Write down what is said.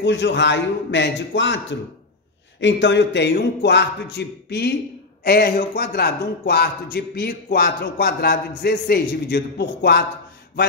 Cujo raio mede 4. Então, eu tenho 1/4 de π r ao quadrado. 1/4 de π, 4 ao quadrado, 16, dividido por 4, vai